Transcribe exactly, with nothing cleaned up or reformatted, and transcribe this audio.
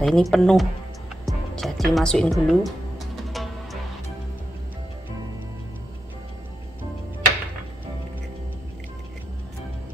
Ini penuh, jadi masukin dulu.